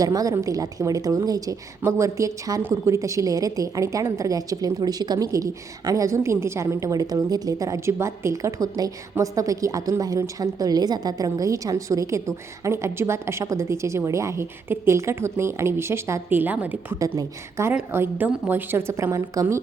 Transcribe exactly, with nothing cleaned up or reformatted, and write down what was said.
गरमागरम तेलात हे वडे तळून घ्यायचे. मग वरती एक छान कुरकुरीत अशी लेअर येते आणि त्यानंतर गॅसची फ्लेम थोडीशी कमी केली आणि अजून तीन ते चार मिनटं वडे तळून घेतले तर अजिबात तेलकट होत नाही. मस्तपैकी आतून बाहेरून छान तळले जातात, रंगही छान सुरेख येतो आणि अजिबात अशा पद्धतीचे जे वडे आहे ते तेलकट होत नाही आणि विशेषतः तेलामध्ये फुटत नाही, कारण एकदम मॉइश्चरचं प्रमाण कमी.